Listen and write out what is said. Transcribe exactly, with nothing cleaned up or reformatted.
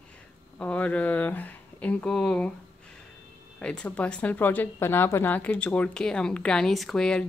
और इनको it's a personal project बना बना के जोड़ के हम ग्रैनी स्क्वायर।